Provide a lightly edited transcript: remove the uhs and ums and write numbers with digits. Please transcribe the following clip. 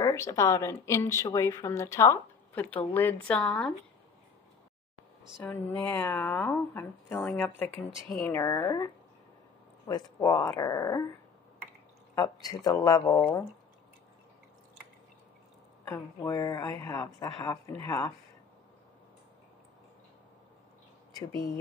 About an inch away from the top. Put the lids on. So now I'm filling up the container with water up to the level of where I have the half and half to be.